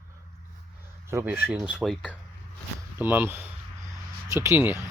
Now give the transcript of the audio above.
Zrobię jeszcze jeden słoik. Tu mam cukinię.